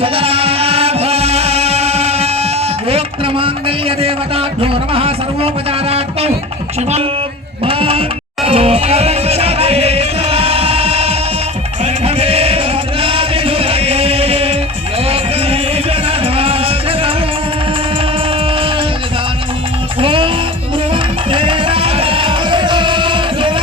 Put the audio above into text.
గోత్రమాంగళ్య దేవతాభ్యో నమః. సర్వోపచారార్థం శివ. ఓం.